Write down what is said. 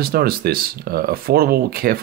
Just notice this, affordable, careful.